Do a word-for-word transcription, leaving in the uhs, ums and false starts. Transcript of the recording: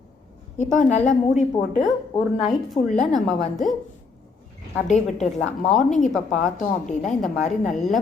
இப்போ நல்லா மூடி போட்டு ஒரு நைட் ஃபுல்லாக நம்ம வந்து அப்படியே விட்டுடலாம். மார்னிங் இப்போ பார்த்தோம் அப்படின்னா இந்த மாதிரி நல்லா.